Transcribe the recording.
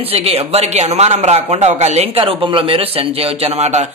ఎవ్వరికి అనుమానం రాకుండా ఒక లింక్ రూపంలో మీరు సెండ్ చేయొచ్చు అనమాట.